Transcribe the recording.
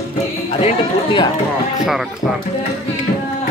అదేంటి పూర్తిగా? ఒకసారి.